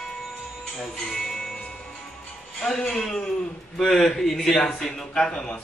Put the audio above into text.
Aduh. Aduh. Beh, ini kita Si Nukat memang.